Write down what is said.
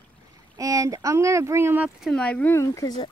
And I'm going to bring him up to my room because